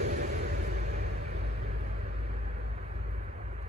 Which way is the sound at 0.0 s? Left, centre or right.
Right.